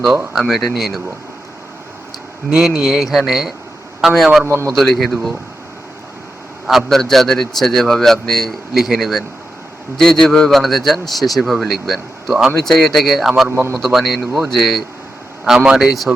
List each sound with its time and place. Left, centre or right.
0.0 s a man's voice: centre
2.6 s a man's voice: centre
4.4 s a man's voice: right
4.7 s a man's voice: centre
6.7 s a man's voice: centre
13.5 s a man's voice: right
13.8 s a man's voice: centre
15.4 s speech: centre